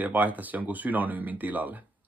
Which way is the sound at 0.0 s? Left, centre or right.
Right.